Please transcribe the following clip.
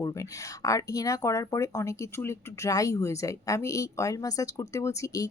করবেন। আর হেনা করার পরে অনেকের চুল একটু ড্রাই হয়ে যায়, আমি এই অয়েল ম্যাসাজ করতে বলছি এই।